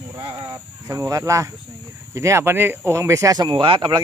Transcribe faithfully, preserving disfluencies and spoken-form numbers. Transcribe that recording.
Urat. Asam urat lah. Ini apa nih orang biasa asam urat, apalagi.